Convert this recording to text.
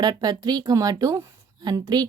Ordered pair 3 comma 2 and 3.